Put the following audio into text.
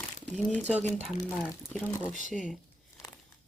인위적인 단맛 이런 거 없이.